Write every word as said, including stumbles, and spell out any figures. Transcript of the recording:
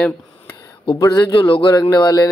ऊपर से जो लोगो रखने वाले।